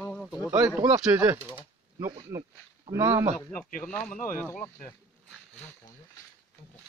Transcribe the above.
Ai, tokolak ji. Nok, nok, kümna ma. Nok ji kümna ma no, tokolak ji.